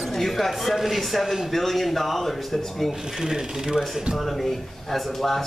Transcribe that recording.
You've got $77 billion that's being contributed to the U.S. economy as of last.